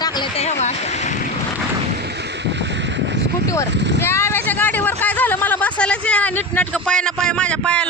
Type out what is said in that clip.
टाकले त्या ह्या अशा स्कूटीवर. त्या आव्याच्या गाडीवर काय झालं, मला बसायलाच येईना नीटनाटकं, पाय ना पाय माझ्या पायाला.